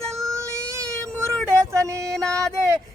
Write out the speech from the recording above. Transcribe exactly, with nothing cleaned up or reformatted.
Murudesha Neenade.